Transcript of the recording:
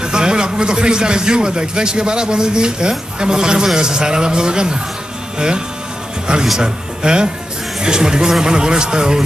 Θα έχουμε να πούμε το φίλο του παιδιού. Τίποτα. Κοιτάξτε για παράπονο, τι. Άμα το κάνω πότε, στα 40 θα το κάνω. Άργησα. Το σημαντικό θα είναι να πάνε να αγοράσει τα.